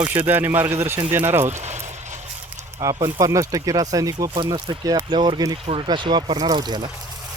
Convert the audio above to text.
औषधं आणि मार्गदर्शन देणार आहोत. आपण 50% रासायनिक व 50% आपल्या ऑर्गॅनिक प्रोडक्ट असे वापरणार आहोत याला.